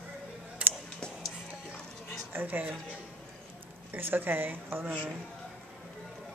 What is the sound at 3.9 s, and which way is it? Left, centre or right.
Speech, right.